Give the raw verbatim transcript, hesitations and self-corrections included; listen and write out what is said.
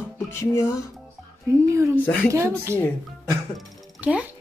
Bu kim ya? Bilmiyorum. Sen Gel bakayım. kimsin? Gel.